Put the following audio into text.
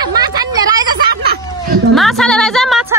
माछा लिएर आइज साथमा। माछा लिएर आइज, माछा।